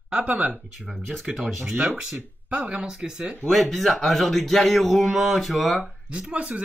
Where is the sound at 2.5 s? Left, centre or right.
Right.